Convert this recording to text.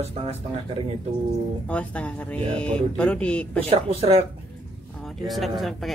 Setengah-setengah kering itu. Oh, setengah kering. Ya, baru di usrek-usrek. Oh, diusrek-usrek pakai.